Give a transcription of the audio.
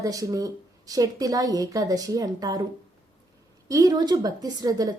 ఏకాదశిని షట్తిల ఏకాదశి అంటారు. ఈ రోజు భక్తి శ్రద్ధలతో.